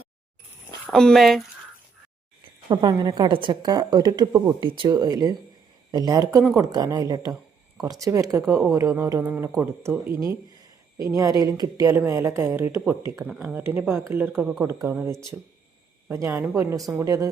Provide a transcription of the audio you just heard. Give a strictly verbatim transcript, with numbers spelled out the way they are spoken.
അമ്മേ. അപ്പം അങ്ങനെ കടച്ചക്ക ഒരു ട്രിപ്പ് പൊട്ടിച്ചു. അതിൽ എല്ലാവർക്കൊന്നും കൊടുക്കാനായില്ല കേട്ടോ. കുറച്ച് പേർക്കൊക്കെ ഓരോന്നോരോന്നിങ്ങനെ കൊടുത്തു. ഇനി ഇനി ആരെങ്കിലും കിട്ടിയാൽ മേലെ കയറിയിട്ട് പൊട്ടിക്കണം. എന്നിട്ട് ഇനി ബാക്കിയുള്ളവർക്കൊക്കെ കൊടുക്കാമെന്ന് വെച്ചു. അപ്പോൾ ഞാനും പൊന്നൂസും കൂടി അത്.